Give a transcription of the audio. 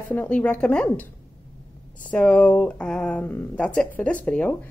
Definitely recommend. So that's it for this video.